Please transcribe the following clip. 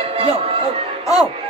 Yo, oh, oh!